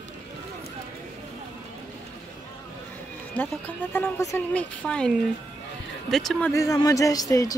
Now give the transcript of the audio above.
Dar deocamdată n-am văzut nimic fain. De ce mă dezamăgește?